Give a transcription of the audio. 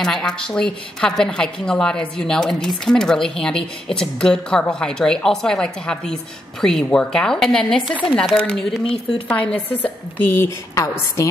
And I actually have been hiking a lot, as you know, and these come in really handy. It's a good carbohydrate. Also, I like to have these pre-workout. And then this is another new to me food find. This is the Outstanding.